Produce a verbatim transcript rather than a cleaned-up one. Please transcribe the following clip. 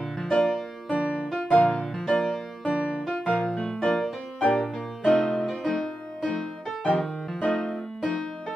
(no speech)